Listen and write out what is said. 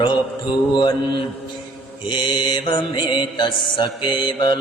รบถ้วน Evametassa kevalassa.